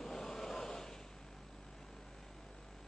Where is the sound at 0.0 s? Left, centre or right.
Centre.